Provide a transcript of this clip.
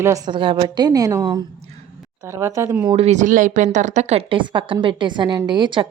వస్తుంది కాబట్టి నేను తర్వాత అది 3 విజిల్లు అయిపోయిన తర్వాత కట్టేసి పక్కన పెట్టేశానండి.